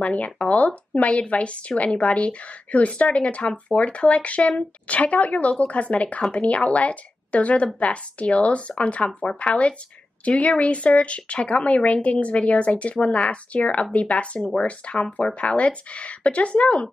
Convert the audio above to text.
Money at all. My advice to anybody who's starting a Tom Ford collection, check out your local cosmetic company outlet. Those are the best deals on Tom Ford palettes. Do your research, check out my rankings videos. I did one last year of the best and worst Tom Ford palettes. But just know,